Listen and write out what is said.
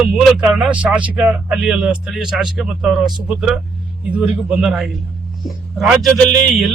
ಮೂಲ ಕಾರಣ ಶಾಸಕ, ಅಲ್ಲಿ ಸ್ಥಳೀಯ ಶಾಸಕ ಮತ್ತು ಅವರ ಸುಪುತ್ರ ಇದುವರೆಗೂ ಬಂಧನ ಆಗಿಲ್ಲ. ರಾಜ್ಯದಲ್ಲಿ.